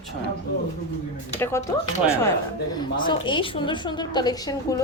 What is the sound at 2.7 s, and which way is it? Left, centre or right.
A woman's voice, centre.